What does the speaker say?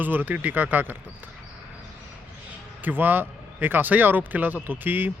न्यूजवरती टीका का करतात? किंवा एक असाही आरोप केला जातो की